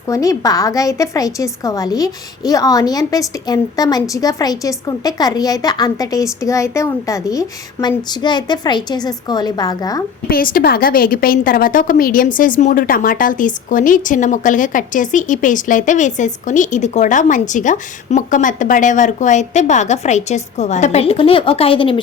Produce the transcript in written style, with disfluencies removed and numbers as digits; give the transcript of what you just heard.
బాగా అయితే ఫ్రై చేసుకోవాలి. ఈ ఆనియన్ పేస్ట్ ఎంత మంచిగా ఫ్రై చేసుకుంటే కర్రీ అయితే అంత టేస్ట్గా అయితే ఉంటుంది. మంచిగా అయితే ఫ్రై చేసేసుకోవాలి బాగా. పేస్ట్ బాగా వేగిపోయిన తర్వాత ఒక మీడియం సైజ్ 3 టమాటాలు తీసుకొని చిన్న ముక్కలుగా కట్ చేసి ఈ పేస్ట్లో అయితే వేసేసుకొని ఇది కూడా మంచిగా ముక్క మెత్తబడే వరకు అయితే బాగా ఫ్రై చేసుకోవాలి. పెట్టుకుని ఒక 5 నిమిషాలు.